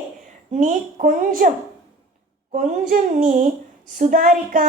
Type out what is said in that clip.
நீ கொஞ்சம் கொஞ்சம் நீ சுதாரிக்கா.